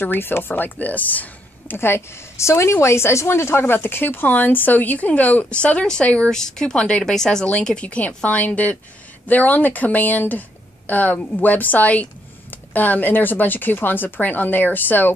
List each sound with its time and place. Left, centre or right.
0.0 s speech: left
1.8 s a woman's voice: left